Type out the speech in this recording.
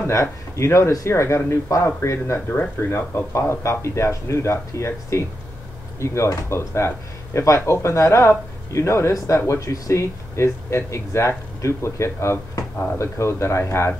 That, you notice here I got a new file created in that directory now called filecopy-new.txt. You can go ahead and close that. If I open that up, you notice that what you see is an exact duplicate of the code that I had.